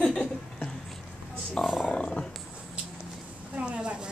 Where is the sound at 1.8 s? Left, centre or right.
Left.